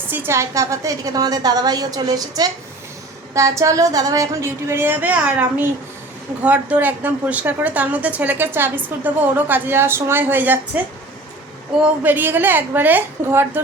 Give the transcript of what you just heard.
এসেছি চায়ের কাপাতে। এদিকে তোমাদের দাদাভাইও চলে এসেছে। তা চলো, দাদাভাই এখন ডিউটি বেরিয়ে যাবে, আর আমি ঘর দোর একদম পরিষ্কার করে তার মধ্যে ছেলেকে চা বিস্কুট দেবো, ওরও কাজে যাওয়ার সময় হয়ে যাচ্ছে। ও বেরিয়ে গেলে একবারে ঘর দোর।